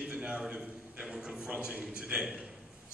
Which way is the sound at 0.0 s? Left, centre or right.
Centre.